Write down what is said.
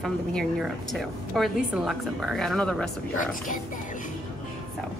Found them here in Europe too, or at least in Luxembourg. I don't know the rest of Europe. Let's get them. So.